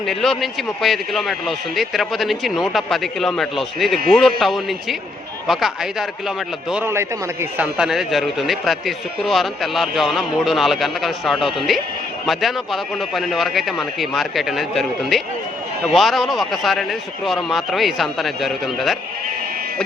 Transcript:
నెల్లూరు నుంచి 35 కిలోమీటర్లు వస్తుంది. తిరుపతి నుంచి 110 కిలోమీటర్లు వస్తుంది. ఇది గూడూరు టౌన్ నుంచి ఒక 5-6 కిలోమీటర్ల దూరంలో అయితే మనకి ఈ సంత అనేది జరుగుతుంది. ప్రతి శుక్రవారం తెల్లారుజామున 3-4 గంటలకు స్టార్ట్ అవుతుంది. మధ్యాహ్నం 11-12 వరకు అయితే మనకి మార్కెట్ అనేది జరుగుతుంది. వారంలో ఒకసారి అనేది శుక్రవారం మాత్రమే ఈ సంత అనేది జరుగుతుంది బ్రదర్.